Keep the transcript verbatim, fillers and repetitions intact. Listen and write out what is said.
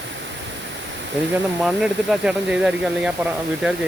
എനിക്കൊന്ന് മണ്ണെടുത്തിട്ട് ആ ചേട്ടൻ ചെയ്തായിരിക്കും, അല്ലെങ്കിൽ ആ പറ വീട്ടുകാർ.